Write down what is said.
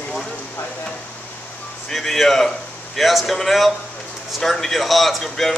See the gas coming out? It's starting to get hot. It's going to be